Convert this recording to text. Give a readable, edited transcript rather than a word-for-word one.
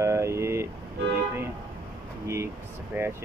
ये देख रहे हैं, ये एक स्क्रैच।